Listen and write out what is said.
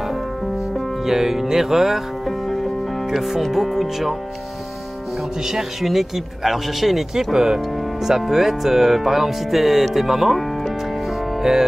Il y a une erreur que font beaucoup de gens quand ils cherchent une équipe. Alors chercher une équipe, ça peut être, par exemple, si t'es maman,